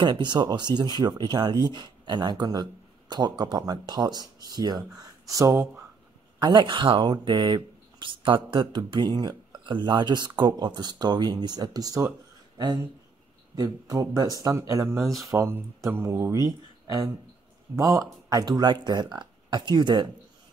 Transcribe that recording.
Episode of season 3 of Ejen Ali, and I'm gonna talk about my thoughts here. So I like how they started to bring a larger scope of the story in this episode, and they brought back some elements from the movie. And while I do like that, I feel that